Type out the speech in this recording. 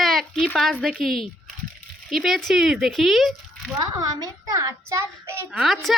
কি পাস দেখি, কি পেয়েছিস দেখি? ওয়াও, আমি একটা আচার পেয়েছি। আচ্ছা।